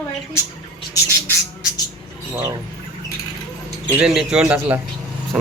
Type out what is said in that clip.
Wow. ఇదండి చూడండి అసలు.